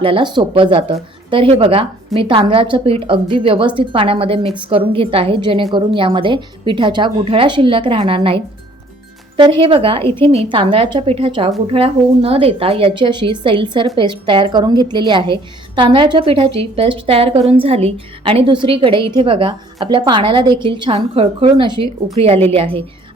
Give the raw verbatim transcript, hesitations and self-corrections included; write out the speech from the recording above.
आपल्याला सोपं जातं. तर हे बघा, मी तांदळाचं पीठ अगदी व्यवस्थित पाण्यामध्ये मिक्स करून घेत आहे, जेणेकरून यामध्ये पिठाच्या गुठळ्या शिल्लक राहणार नाहीत. तर हे बघा, इथे मी तांदळाच्या पिठाच्या गुठळ्या होऊ न देता याची अशी सैलसर पेस्ट तयार करून घेतलेली आहे. तांदळाच्या पिठाची पेस्ट तयार करून झाली आणि दुसरीकडे इथे बघा, आपल्या पाण्याला देखील छान खळखळून अशी उकळी आलेली आहे.